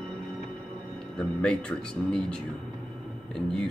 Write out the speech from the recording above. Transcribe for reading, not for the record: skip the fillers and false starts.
The Matrix needs you, and you